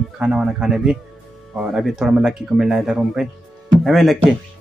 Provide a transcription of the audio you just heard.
खाना वाना खाने भी। और अभी थोड़ा मैं लक्की को मिलना आया था रूम पे। है भाई लक्की।